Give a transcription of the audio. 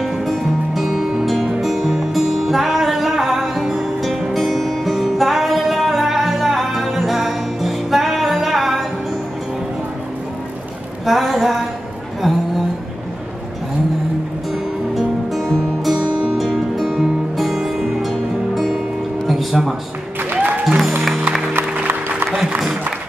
La la la. La la la la la la la la la la la la la. Thank you so much. Thank you.